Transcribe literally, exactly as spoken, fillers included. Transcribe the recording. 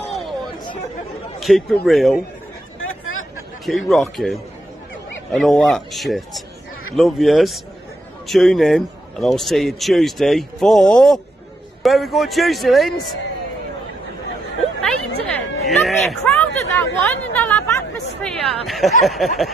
Keep it real. Keep rocking. And all that shit. Love yous. Tune in, and I'll see you Tuesday for... Where we going Tuesday, Linz? Oh, Maiden. Yeah. There'll be a crowd at that one, and they'll have atmosphere.